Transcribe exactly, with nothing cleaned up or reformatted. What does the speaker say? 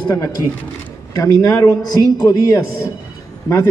Están aquí. Caminaron cinco días, más de